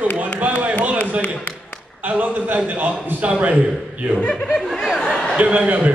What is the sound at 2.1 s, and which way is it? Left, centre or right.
A man's voice, right.